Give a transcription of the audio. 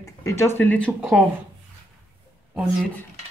It's just a little curve on it.